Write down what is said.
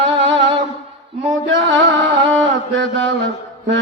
মুজাদ্দিদ।